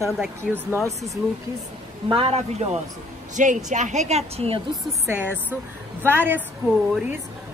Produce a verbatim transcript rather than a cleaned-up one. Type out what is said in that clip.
Aqui os nossos looks maravilhosos. Gente, a regatinha do sucesso, várias cores.